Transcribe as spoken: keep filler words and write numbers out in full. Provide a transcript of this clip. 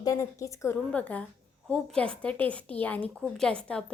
एकदा नक्कीच करून बघा, खूप जास्त टेस्टी आणि खूप जास्त.